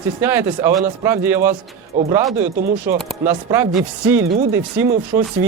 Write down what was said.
Стісняєтесь, але насправді я вас обрадую, тому що насправді всі люди, всі ми в щось.